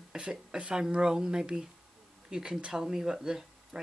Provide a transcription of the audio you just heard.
If I'm wrong, maybe you can tell me what the right